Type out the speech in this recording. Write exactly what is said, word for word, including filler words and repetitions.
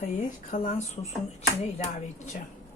Kalan sosun içine ilave edeceğim.